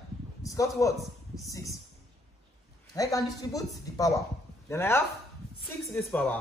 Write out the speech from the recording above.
It's got what? 6. I can distribute the power. Then I have 6 raised power.